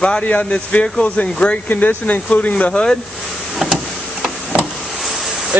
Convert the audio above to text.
Body on this vehicle is in great condition, including the hood.